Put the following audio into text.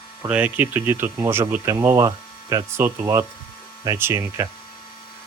Про які тоді тут може бути мова 500 Вт начинка?